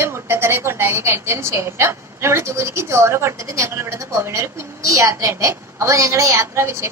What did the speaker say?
മുട്ടക്കറിയൊക്കെ ഉണ്ടാക്കി കഴിച്ചതിന് ശേഷം നമ്മൾ ജോലിക്ക് ചോറ് കൊടുത്തിട്ട് ഞങ്ങൾ ഇവിടുന്ന് പോവുകയാണ്. ഒരു കുഞ്ഞു യാത്രയുണ്ട്. അപ്പൊ ഞങ്ങളുടെ യാത്രാ വിശേഷം.